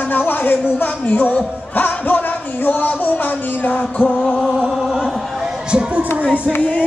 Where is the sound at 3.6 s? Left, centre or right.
Left.